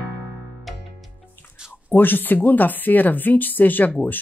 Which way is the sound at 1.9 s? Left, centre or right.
Left.